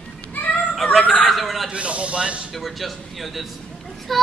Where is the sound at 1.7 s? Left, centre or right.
Right.